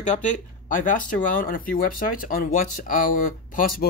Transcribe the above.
Update, I've asked around on a few websites on what's our possible